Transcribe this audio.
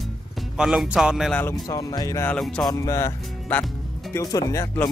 Còn lồng tròn này là lồng tròn đạt tiêu chuẩn nhá. Lồng.